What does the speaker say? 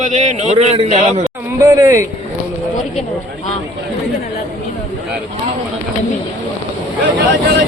50.